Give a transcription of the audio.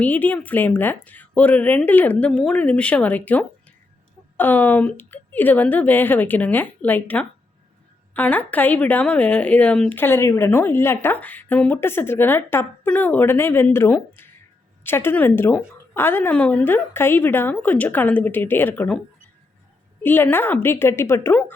Medium ஃப்ளேமில் ஒரு 2லேருந்து 3 நிமிஷம் வரைக்கும் இதை வந்து வேக வைக்கணுங்க லைட்டாக. ஆனால் கை விடாமல் இதை கிளறி விடணும். இல்லாட்டா நம்ம முட்டை சேர்த்துருக்கறனால டப்புன்னு உடனே வெந்துடும், சட்டுன்னு வெந்துடும். அதை நம்ம வந்து கை விடாமல் கொஞ்சம் கலந்து விட்டுக்கிட்டே இருக்கணும். இல்லைன்னா அப்படியே கட்டிப்பட்டுரும்.